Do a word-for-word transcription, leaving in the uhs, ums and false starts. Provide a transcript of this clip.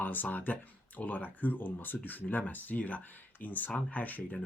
Azade olarak hür olması düşünülemez. Zira insan her şeyden